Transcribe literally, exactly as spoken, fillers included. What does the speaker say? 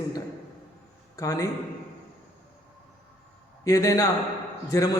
ఉంటాయి. కానీ ఏదైనా జ్వరం.